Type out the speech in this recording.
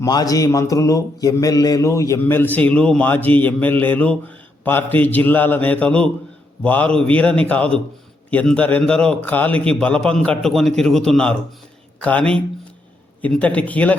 మాజీ మంత్రులు, ఎమ్మెల్యేలు, ఎమ్మెల్సీలు, మాజీ ఎమ్మెల్యేలు, పార్టీ జిల్లాల నేతలు వారు వీరని కాదు, ఎందరెందరో కాలికి బలపం కట్టుకొని తిరుగుతున్నారు. కానీ ఇంతటి కీలక